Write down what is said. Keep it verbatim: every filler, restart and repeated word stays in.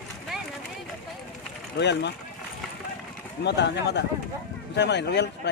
Royal mo? Mo ta, mo ta. Unsa man Royal?